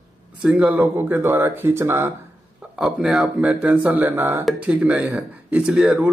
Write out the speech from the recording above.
Single लोगों के द्वारा खींचना, अपने आप में टेंशन लेना ठीक नहीं है। इसलिए रूल।